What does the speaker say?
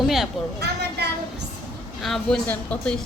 কমে পড়বো। আমার বোন জান কত।